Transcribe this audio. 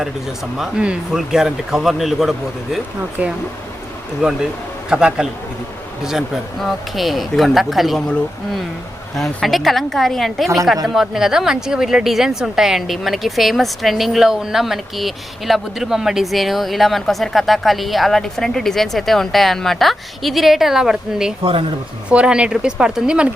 Designs అమ్మా, full guarantee, cover నీళ్ళు కూడా పోతుంది. ఇదిగోండి, కథాకళి, ఇది డిజైన్ పేరు. ఇదిగోండి, బుద్ధుడి బొమ్మలు. అంటే కలంకారీ అంటే మీకు అర్థమవుతుంది కదా, మంచిగా వీటిలో డిజైన్స్ ఉంటాయండి. మనకి ఫేమస్ ట్రెండింగ్ లో ఉన్న మనకి ఇలా బుద్ధుడు బొమ్మ డిజైన్, ఇలా మనకు ఒకసారి కథాకళి, అలా డిఫరెంట్ డిజైన్స్ అయితే ఉంటాయి అన్నమాట. ఇది రేట్ ఎలా పడుతుంది? 400 పడుతుంది. 400 రూపీస్ పడుతుంది మనకి.